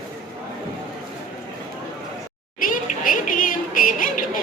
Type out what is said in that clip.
Paytm payment.